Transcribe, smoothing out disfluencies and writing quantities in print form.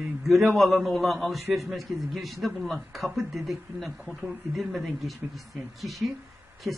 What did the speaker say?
Görev alanı olan alışveriş merkezi girişinde bulunan kapı dedektöründen kontrol edilmeden geçmek isteyen kişi.